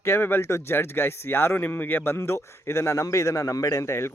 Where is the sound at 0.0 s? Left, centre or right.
Left.